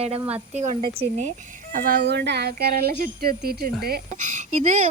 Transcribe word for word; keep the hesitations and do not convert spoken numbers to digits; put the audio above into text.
ഇവിടെ മത്തി കൊണ്ടച്ചിന്. അപ്പോൾ അതുകൊണ്ട് ആൾക്കാരെല്ലാം ചുറ്റും എത്തിയിട്ടുണ്ട്. ഇത്.